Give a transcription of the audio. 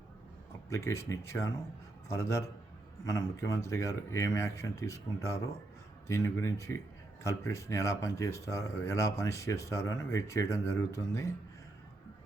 Application ఇచ్చాను. Further మన ముఖ్యమంత్రి గారు ఏం యాక్షన్ తీసుకుంటారో, దీని గురించి కల్ప్రిట్స్ని ఎలా పనిచేస్తారో, ఎలా పనిష్ చేస్తారో అని వెయిట్ చేయడం జరుగుతుంది.